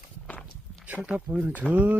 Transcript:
철탑 보이는 저.